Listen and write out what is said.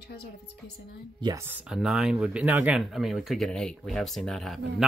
Charizard if it's a PSA 9? Yes, a 9 would be... Now, again, I mean, we could get an 8. We have seen that happen.